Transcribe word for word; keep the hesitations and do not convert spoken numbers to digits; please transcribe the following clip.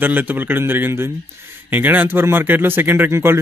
ధరలు అయితే పలకడం జరిగింది. ఇంకా అనంతపురం మార్కెట్లో సెకండ్ రకం క్వాలిటీ.